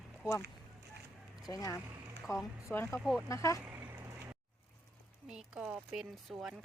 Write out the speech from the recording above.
ความ สวยงามของสวนข้าวโพดนะคะ นี่ก็เป็นสวน